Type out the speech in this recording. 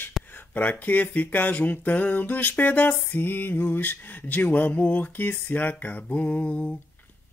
Pra que ficar juntando os pedacinhos de um amor que se acabou?